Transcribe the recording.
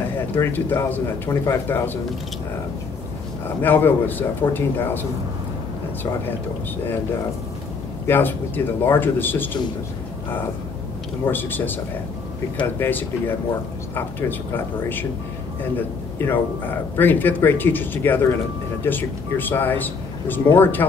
I had 32,000, I had 25,000. Mehlville was 14,000, and so I've had those. And to be honest with you, the larger the system, the more success I've had, because basically you have more opportunities for collaboration. And, you know, bringing fifth grade teachers together in a district your size, there's more